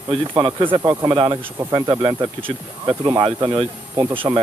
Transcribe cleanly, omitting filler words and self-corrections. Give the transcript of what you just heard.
Hogy itt van a közepe a kamerának, és akkor fentebb, lentebb kicsit be tudom állítani, hogy pontosan.